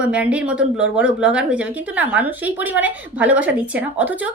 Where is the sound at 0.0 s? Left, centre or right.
Centre.